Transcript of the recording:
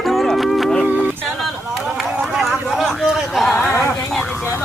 ચાલો.